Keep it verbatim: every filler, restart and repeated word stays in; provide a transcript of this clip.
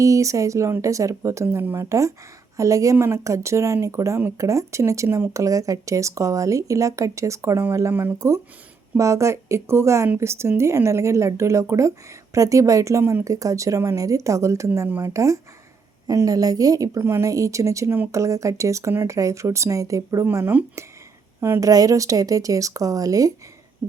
ఈ సైజులో ఉంటే సరిపోతుందన్నమాట. అలాగే మన ఖర్జూరాన్ని కూడా ఇక్కడ చిన్న చిన్న ముక్కలుగా కట్ చేసుకోవాలి. ఇలా కట్ చేసుకోవడం వల్ల మనకు బాగా ఎక్కువగా అనిపిస్తుంది. అండ్ అలాగే లడ్డూలో కూడా ప్రతి బయటలో మనకి ఖర్జూరం అనేది తగులుతుందన్నమాట. అండ్ అలాగే ఇప్పుడు మనం ఈ చిన్న చిన్న ముక్కలుగా కట్ చేసుకున్న డ్రై ఫ్రూట్స్ని అయితే ఇప్పుడు మనం డ్రై రోస్ట్ అయితే చేసుకోవాలి.